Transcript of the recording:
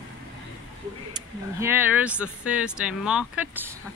And here is the Thursday market. I